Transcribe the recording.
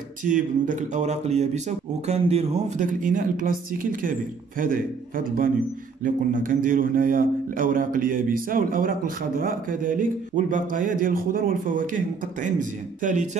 التبن وداك الأوراق اليابسة وكنديرهم في داك الإناء البلاستيكي الكبير، في هذا البانيو اللي قلنا كنديروا هنايا الأوراق اليابسة والاوراق الخضراء كذلك والبقايا ديال الخضر والفواكه مقطعين مزيان. ثالثا.